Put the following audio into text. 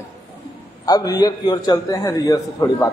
अब रियर की ओर चलते हैं, रियर से थोड़ी बात।